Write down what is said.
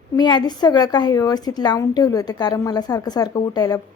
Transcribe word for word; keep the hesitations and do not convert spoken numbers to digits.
मी आधीच सगळं काही व्यवस्थित लावून ठेवलं होतं, कारण मला सारखं सारखं उठायला.